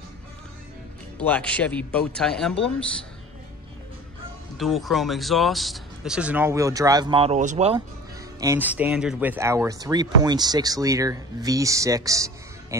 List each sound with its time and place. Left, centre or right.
1.1 s speech: centre
4.6 s speech: centre
8.4 s speech: centre